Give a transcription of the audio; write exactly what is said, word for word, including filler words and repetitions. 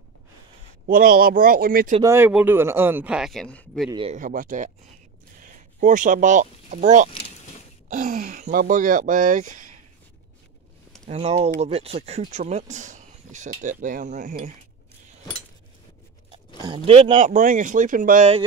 What all I brought with me today, we'll do an unpacking video. How about that? Of course, I bought, I brought my bug out bag and all of its accoutrements. Let me set that down right here. I did not bring a sleeping bag.